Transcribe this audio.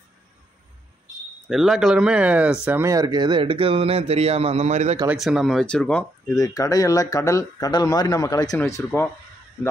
எல்லா கலருமே செமையாக இருக்குது. எது எடுக்கிறதுனே தெரியாமல் அந்த மாதிரி தான் கலெக்ஷன் நம்ம வச்சுருக்கோம். இது கடையெல்லாம் கடல் கடல் மாதிரி நம்ம கலெக்ஷன் வச்சுருக்கோம். இந்த.